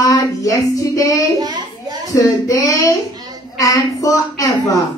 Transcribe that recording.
Yesterday, today, and forever.